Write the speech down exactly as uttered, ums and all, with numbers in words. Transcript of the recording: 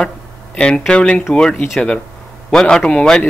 And traveling toward each other. One automobile.